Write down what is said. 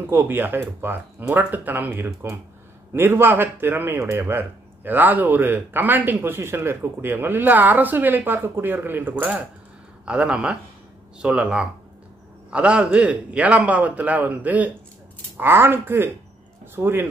முன்கோபியாக இருப்பார், முரட்டுத்தனம் இருக்கும், நிர்வாக திறமையுடையவர், ஏதாவது ஒரு கமாண்டிங் பொசிஷனில் இருக்கக்கூடியவங்க, இல்லை அரசு வேலை பார்க்கக்கூடியவர்கள் என்று கூட அதை நம்ம சொல்லலாம். அதாவது ஏழாம் பாவத்தில் வந்து ஆணுக்கு சூரியன்.